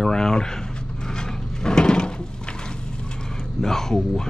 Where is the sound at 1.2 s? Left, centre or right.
Centre.